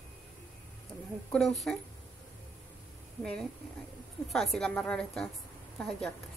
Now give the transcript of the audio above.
Hacemos un cruce. Miren, es fácil amarrar estas hallacas.